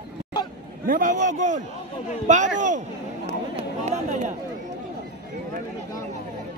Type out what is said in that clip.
ନେ ବାବୁ, ଗୋଲ। ବାବୁ।